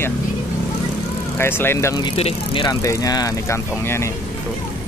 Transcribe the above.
Ya. Kayak selendang gitu deh. Ini rantainya, ini kantongnya nih. Tuh.